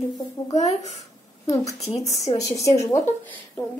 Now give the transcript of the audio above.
Попугаев, ну, птиц, и вообще всех животных. Ну,